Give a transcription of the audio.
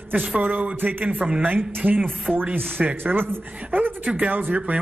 This photo taken from 1946. I love the two gals here playing.